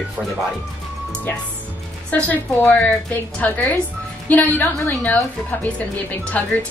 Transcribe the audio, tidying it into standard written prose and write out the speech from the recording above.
For their body. Yes. Especially for big tuggers. You know, you don't really know if your puppy is going to be a big tugger.